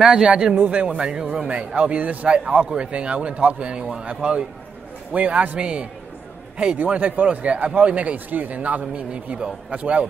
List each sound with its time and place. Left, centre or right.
0.0 s a man's voice: centre
0.3 s a man's voice: right
6.8 s speech: right